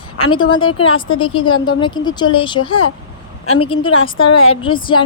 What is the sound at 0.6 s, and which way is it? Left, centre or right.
A woman's voice, centre.